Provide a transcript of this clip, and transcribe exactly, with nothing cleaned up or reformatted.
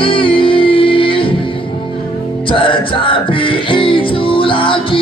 Tetapi itu lagi.